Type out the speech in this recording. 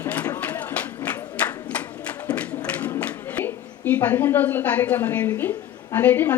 ఈ 15 రోజుల కార్యక్రమం అనేది.